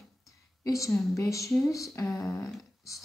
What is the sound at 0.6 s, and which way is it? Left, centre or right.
Speech, left.